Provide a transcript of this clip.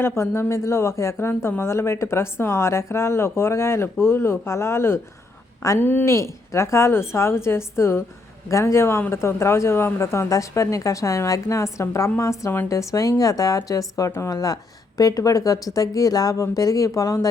2019లో 1 ఎకరంతో మొదలుపెట్టి ప్రస్తుతం 6 ఎకరాల్లో కూరగాయలు, పూలు, ఫలాలు అన్ని రకాలు సాగు చేస్తూ ఘనజీవామృతం, ద్రవజీవామృతం, దశపర్ణి కషాయం, అగ్నాస్త్రం, బ్రహ్మాస్త్రం అంటే స్వయంగా తయారు చేసుకోవటం వల్ల పెట్టుబడి ఖర్చు తగ్గి లాభం పెరిగి పొలం.